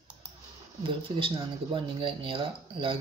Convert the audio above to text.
Verification ஆனதுக்கப்புறம் நீங்கள் நேராக.